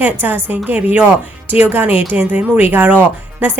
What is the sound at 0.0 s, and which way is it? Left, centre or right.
A woman's voice, right.